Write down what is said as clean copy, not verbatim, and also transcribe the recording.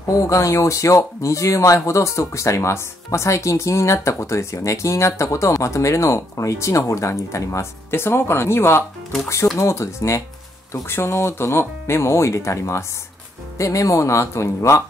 方眼用紙を20枚ほどストックしてあります。最近気になったことですよね。気になったことをまとめるのをこの1のフォルダに入れてあります。で、その他の2は読書ノートですね。読書ノートのメモを入れてあります。で、メモの後には、